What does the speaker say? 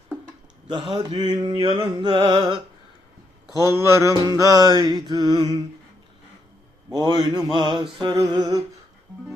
Daha dün yanımda kollarımdaydın, boynuma sarılıp.